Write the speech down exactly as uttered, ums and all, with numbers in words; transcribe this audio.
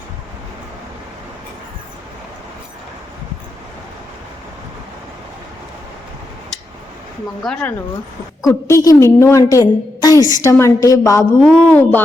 మంగాడ్రా నువ్వు. కుట్టికి మిన్ను అంటే ఎంత ఇష్టం అంటే బాబూ.